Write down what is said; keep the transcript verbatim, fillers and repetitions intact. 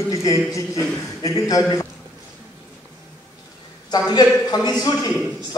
Entity эргэн тойрны. За, тэгээд хамгийн сүүлийн.